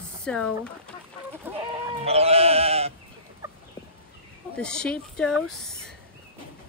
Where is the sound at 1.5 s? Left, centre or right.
Centre.